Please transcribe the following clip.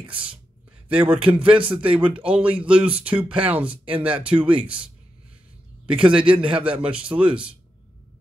They were convinced that they would only lose 2 pounds in that 2 weeks because they didn't have that much to lose.